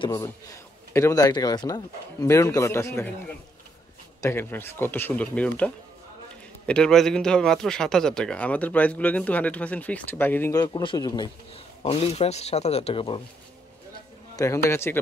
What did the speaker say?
পারবেন। এটার মধ্যে আরেকটা কালার আছে না, মেরুন কালারটা আছে। দেখেন দেখেন ফ্রেন্ডস কত সুন্দর মেরুনটা। এটার প্রাইস কিন্তু হবে মাত্র 7000 টাকা। আমাদের প্রাইসগুলো কিন্তু 100% ফিক্সড, বার্গেনিং করার কোনো সুযোগ নেই। অনলি ফ্রেন্ডস 7000 টাকা পড়বে। তো এখন দেখাচ্ছি একটা।